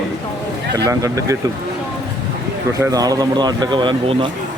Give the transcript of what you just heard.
എല്ലാം കണ്ടു കേട്ടും. പക്ഷേ നാളെ നമ്മുടെ നാട്ടിലൊക്കെ വരാൻ പോകുന്ന